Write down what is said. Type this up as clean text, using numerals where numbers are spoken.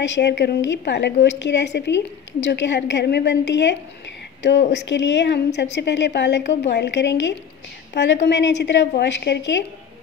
Share करूंगी पालक गोश्त की रेसिपी जो कि हर घर में बनती है। तो उसके लिए हम सबसे पहले पालक को बॉईल करेंगे। पालक को मैंने अच्छी तरह वॉश करके।